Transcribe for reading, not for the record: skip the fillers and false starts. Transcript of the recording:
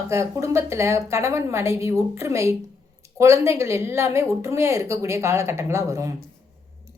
குடும்பத்தில் கணவன் மனைவி ஒற்றுமை, குழந்தைகள் எல்லாமே ஒற்றுமையாக இருக்கக்கூடிய காலகட்டங்களாக வரும்.